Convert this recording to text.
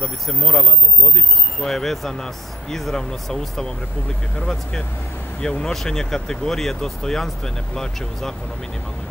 Da bi se morala dogoditi, koja je vezana izravno sa Ustavom Republike Hrvatske, je unošenje kategorije dostojanstvene plaće u Zakon o minimalnoj.